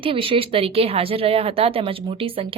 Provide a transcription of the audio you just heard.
વિશેષ તરીકે હાજર રહ્યા હતા. તેમજ મોટી સંખ્યા.